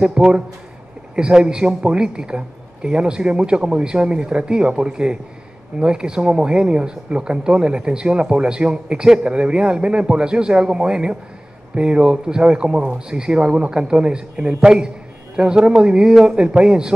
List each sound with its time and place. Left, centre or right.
0.0 s a man's voice: centre